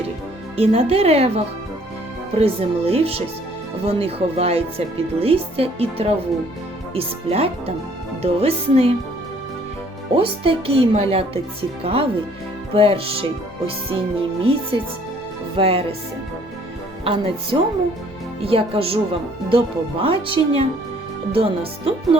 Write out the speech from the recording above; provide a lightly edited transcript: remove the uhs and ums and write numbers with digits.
І на деревах. Приземлившись, вони ховаються під листя і траву і сплять там до весни. Ось такий, малята, цікавий перший осінній місяць вересень. А на цьому я кажу вам до побачення, до наступного.